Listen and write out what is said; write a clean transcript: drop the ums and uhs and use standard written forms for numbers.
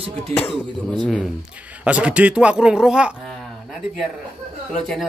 Segede itu gitu maksudnya. Nah, segede itu aku rong roh. Nah, nanti biar kalau channel.